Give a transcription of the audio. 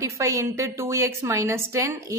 5 into 2x minus 10.